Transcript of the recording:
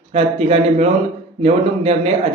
या तिघांनी मिळून निवडणूक निर्णय.